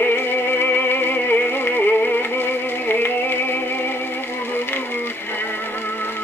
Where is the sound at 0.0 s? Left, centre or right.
Left.